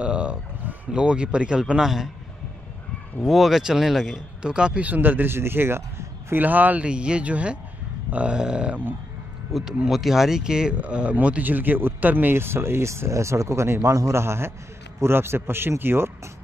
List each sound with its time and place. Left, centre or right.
0.0 s speech: centre
3.2 s speech: centre; by 6.4 s right
6.4 s a man's voice: right